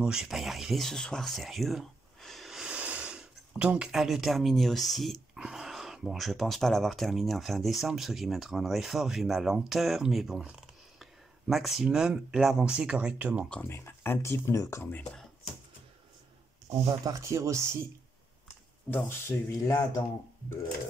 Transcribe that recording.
Je vais pas y arriver ce soir, sérieux. Donc, à le terminer aussi. Bon, je pense pas l'avoir terminé en fin décembre, ce qui m'étonnerait fort vu ma lenteur, mais bon. Maximum, l'avancer correctement quand même. Un petit pneu quand même. On va partir aussi dans celui-là, dans